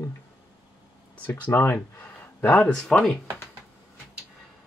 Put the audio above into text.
6-9. That is funny.